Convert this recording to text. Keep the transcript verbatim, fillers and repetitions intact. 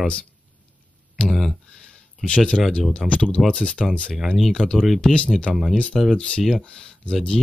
Раз. Включать радио, там штук двадцать станций. Они, которые песни там, они ставят все за